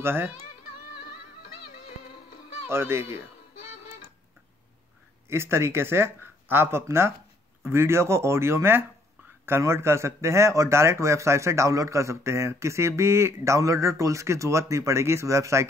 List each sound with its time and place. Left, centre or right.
0.0 s speech: right
2.7 s speech: right
5.3 s speech: right